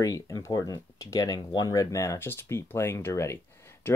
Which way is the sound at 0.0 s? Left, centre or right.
Left.